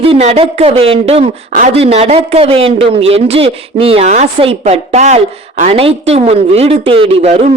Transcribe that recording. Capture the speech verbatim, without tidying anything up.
இது நடக்க வேண்டும், அது நடக்க வேண்டும் என்று நீ ஆசைப்பட்டால் அனைத்தும் உன் வீடு தேடி வரும்.